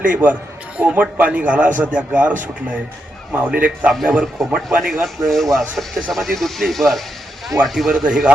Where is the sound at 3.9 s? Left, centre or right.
Centre.